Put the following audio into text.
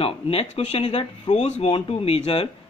Now next question is that Froese want to measure